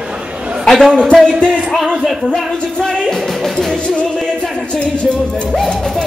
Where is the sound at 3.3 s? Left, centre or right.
Centre.